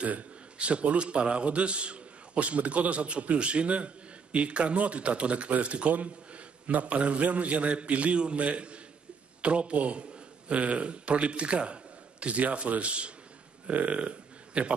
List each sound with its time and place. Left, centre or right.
0.0 s a man's voice: right